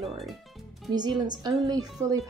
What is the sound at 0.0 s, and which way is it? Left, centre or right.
Speech, centre.